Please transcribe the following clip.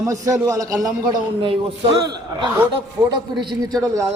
సమస్యలు వాళ్ళ కళ్ళం కూడా ఉన్నాయి. వస్తారు, ఫోటో ఫినిషింగ్ ఇచ్చేటోళ్ళు కాదు.